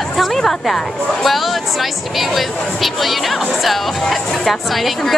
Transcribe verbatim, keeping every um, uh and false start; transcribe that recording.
Tell me about that. Well, it's nice to be with people you know, so definitely some good.